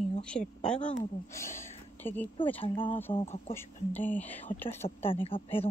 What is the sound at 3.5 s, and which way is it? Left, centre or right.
Speech, centre.